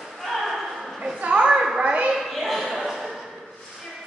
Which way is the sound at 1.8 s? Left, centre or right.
Right.